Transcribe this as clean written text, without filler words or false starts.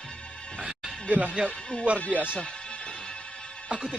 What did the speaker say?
Gerahnya luar biasa. Aku tidak